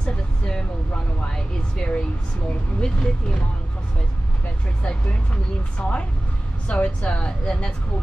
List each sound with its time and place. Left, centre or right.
0.5 s a sound: left
2.8 s speech: left
4.8 s speech: left